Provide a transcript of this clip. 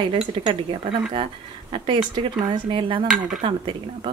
കയ്യിൽ വെച്ചിട്ട് കടിക്കുക. അപ്പോൾ നമുക്ക് ആ ടേസ്റ്റ് കിട്ടണമെന്ന് വെച്ചിട്ടുണ്ടെങ്കിൽ എല്ലാം നന്നായിട്ട് തണുത്തിരിക്കണം. അപ്പോൾ.